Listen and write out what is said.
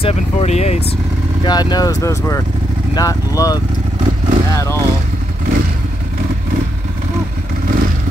748s. God knows those were not loved at all.